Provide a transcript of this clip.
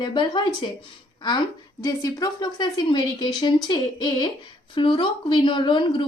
હોય છે. આમ જે સિપ્રોફ્લોક્સાસિન મેડિકેશન છે એ ફ્લુરોક્વિનોલોન ગ્રુપ.